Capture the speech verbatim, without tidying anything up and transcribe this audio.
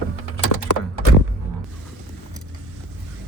Чекай, чекай. О.